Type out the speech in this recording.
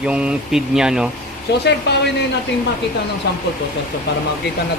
Yung speed niya, no. So sir, pawin na natin makita ng sample to sir, so para makita.